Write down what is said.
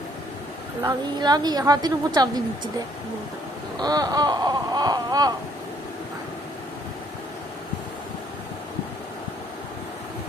লাগিয়ে লাগিয়ে হাতের উপর চাপ দিয়ে দিচ্ছি, দেখ।